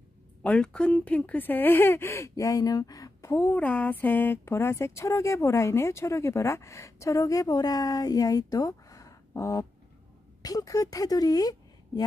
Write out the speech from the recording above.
얼큰 핑크색. 이 아이는 보라색, 보라색, 초록의 보라이네요. 초록의 보라, 초록의 보라. 이 아이 또 핑크 테두리. 이